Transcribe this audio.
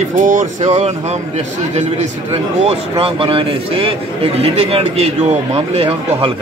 4/7 हम justice delivery system को strong बनाने से एक लिटिगेंट के जो मामले हैं उनको हल।